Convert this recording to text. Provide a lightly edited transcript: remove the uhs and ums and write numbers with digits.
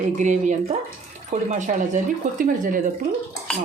ఈ గ్రేవీ అంతా పొడి మసాలా జల్లి కొత్తిమీర జల్లేటప్పుడు.